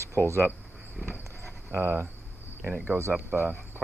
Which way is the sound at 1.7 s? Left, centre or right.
Right.